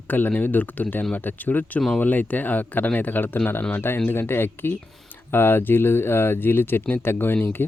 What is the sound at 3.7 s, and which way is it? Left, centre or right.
Speech, left.